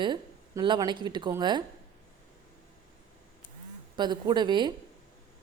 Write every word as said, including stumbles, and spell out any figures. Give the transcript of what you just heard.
நல்லா வணக்கி விட்டுக்கோங்க. இப்போ அது கூடவே.